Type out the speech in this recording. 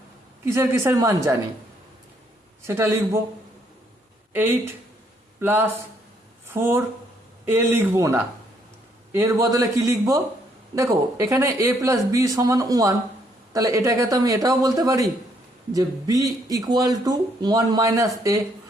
কিসের কিসের মান জানি সেটা লিখব। 8 প্লাস 4 এ লিখবো না, এর বদলে কি লিখব? দেখো, এখানে এ প্লাস বি সমান 1, তাহলে এটাকে তো আমি এটাও বলতে পারি যে b equal to 1 minus a।